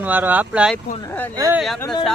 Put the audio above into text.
વાળો આપણે આઈફોન હે ને એટલે આપણે.